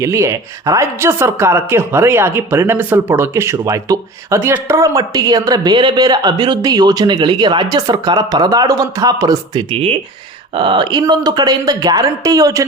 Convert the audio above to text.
ಯಲ್ಲಿಯೇ ರಾಜ್ಯ ಸರ್ಕಾರಕ್ಕೆ ಹೊರೆಯಾಗಿ ಪರಿಣಮಿಸಲ್ಪಡೋಕೆ ಶುರುವಾಯಿತು. ಅದು ಎಷ್ಟರ ಮಟ್ಟಿಗೆ ಅಂದರೆ, ಬೇರೆ ಬೇರೆ ಅಭಿವೃದ್ಧಿ ಯೋಜನೆಗಳಿಗೆ ರಾಜ್ಯ ಸರ್ಕಾರ ಪರದಾಡುವಂತಹ ಪರಿಸ್ಥಿತಿ. ಇನ್ನೊಂದು ಕಡೆಯಿಂದ ಗ್ಯಾರಂಟಿ ಯೋಜನೆ.